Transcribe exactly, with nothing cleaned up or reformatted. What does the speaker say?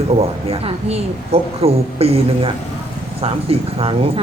Award เนี่ย ค่ะพี่ พบครูปีหนึ่งอ่ะสามสี่ครั้ง